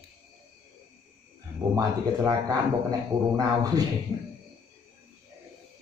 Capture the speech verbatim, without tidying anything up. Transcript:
Mbok mati kecelakaan, mbok kena corona.